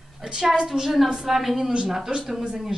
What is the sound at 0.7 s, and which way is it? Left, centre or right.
A woman's voice, centre.